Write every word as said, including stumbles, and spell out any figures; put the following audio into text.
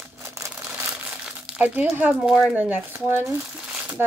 I do have more in the next one.